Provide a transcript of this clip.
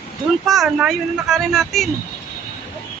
Doon pa, layo na nakarin natin.